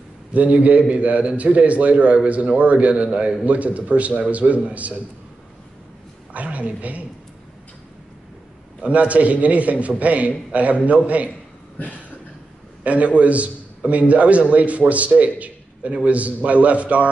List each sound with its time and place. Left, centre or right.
0.3 s a man's voice: right
6.3 s a man's voice: right
8.8 s a man's voice: right
12.8 s a man's voice: right